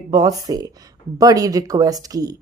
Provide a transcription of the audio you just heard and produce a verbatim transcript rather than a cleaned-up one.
Boss से बड़ी request की।